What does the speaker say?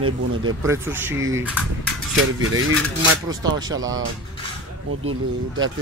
Nebună de prețuri și servire. Ei mai prost stau așa la modul de.